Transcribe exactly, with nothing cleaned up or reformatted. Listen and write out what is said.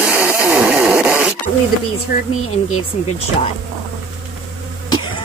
Hopefully the bees heard me and gave some good shot.